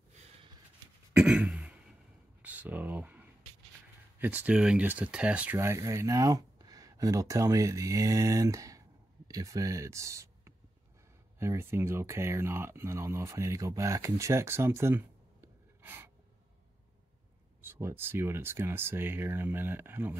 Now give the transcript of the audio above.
So it's doing just a test write right now, and it'll tell me at the end if it's everything's okay or not, and then I'll know if I need to go back and check something. So let's see what it's gonna say here in a minute. I don't